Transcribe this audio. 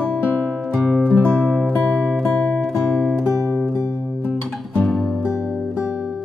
(no speech)